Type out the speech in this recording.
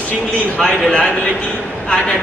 Extremely high reliability and at